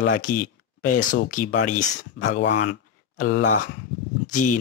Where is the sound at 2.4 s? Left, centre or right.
Left.